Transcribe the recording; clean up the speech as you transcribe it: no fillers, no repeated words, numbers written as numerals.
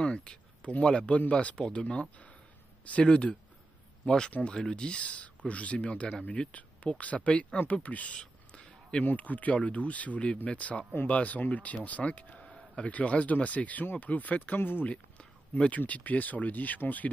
Pour moi, la bonne base pour demain, c'est le 2. Moi, je prendrai le 10, que je vous ai mis en dernière minute, pour que ça paye un peu plus. Et mon coup de cœur, le 12, si vous voulez mettre ça en base, en multi, en 5, avec le reste de ma sélection. Après, vous faites comme vous voulez. Vous mettez une petite pièce sur le 10, je pense qu'il